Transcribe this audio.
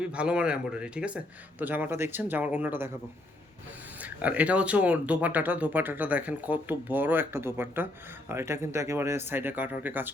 ভালো মানের এমব্রয়ডারি, ঠিক আছে? তো জামাটা দেখছেন, জামার ওড়নাটা দেখাবো। আর এটা হচ্ছে দোপাট্টাটা। দোপাট্টাটা দেখেন কত বড় একটা দোপাট্টা। আর এটা কিন্তু একেবারে সাইডে কাটওয়ার্কে কাজ।